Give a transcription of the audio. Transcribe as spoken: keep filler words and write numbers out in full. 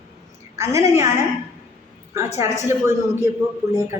അങ്ങനെ ഞാൻ ആ ചർച്ചിൽ പോയി നോക്കിയപ്പോൾ പുള്ളിയെ.